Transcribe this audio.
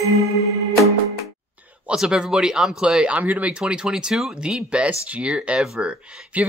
What's up, everybody? I'm Clay. I'm here to make 2022 the best year ever. If you have